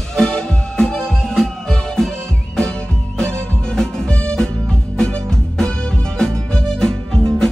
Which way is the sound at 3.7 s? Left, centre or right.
Centre.